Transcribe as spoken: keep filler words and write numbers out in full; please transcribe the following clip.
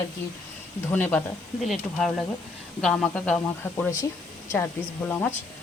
আর কি ধনে পাতা দিলে একটু ভালো লাগবে। গা মাখা গা মাখা করেছি চার পিস ভোলা মাছ।